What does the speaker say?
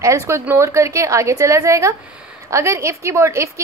Else को ignore करके आगे चला जाएगा। अगर इफ़ की।